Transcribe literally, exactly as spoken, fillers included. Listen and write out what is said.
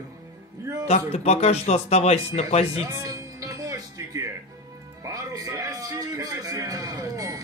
Так, ты пока что оставайся на позиции. На мостике. Паруса.